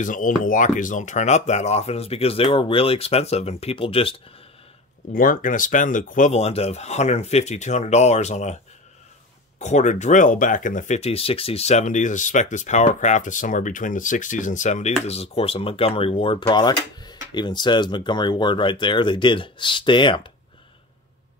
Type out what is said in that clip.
Old Milwaukee's don't turn up that often is because they were really expensive and people just weren't going to spend the equivalent of $150, $200 on a quarter drill back in the 50s, 60s, 70s. I suspect this Powercraft is somewhere between the 60s and 70s. This is, of course, a Montgomery Ward product. Even says Montgomery Ward right there. They did stamp